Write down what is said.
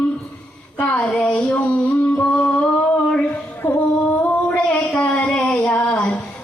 കരയുമ്പോൾ കൂടെ കരയാൻ.